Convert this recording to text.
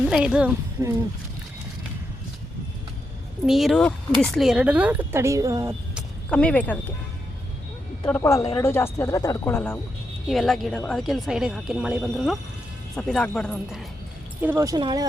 ಅಂದರೆ ಇದು ನೀರು ಬಿಸಿಲು ಎರಡನ್ನೂ ಕಮ್ಮಿ ಬೇಕು ಅದಕ್ಕೆ, ತಡ್ಕೊಳ್ಳಲ್ಲ. ಎರಡೂ ಜಾಸ್ತಿ ಆದರೆ ತಡ್ಕೊಳ್ಳಲ್ಲ ಅವು ಇವೆಲ್ಲ ಗಿಡಗಳು. ಅದಕ್ಕೆ ಇಲ್ಲಿ ಸೈಡಿಗೆ ಹಾಕಿನ, ಮಳೆ ಬಂದ್ರೂ ಸ್ವಲ್ಪ ಇದಾಗಬಾರ್ದು ಅಂತೇಳಿ. ಇದು ಬಹುಶಃ ನಾಳೆ.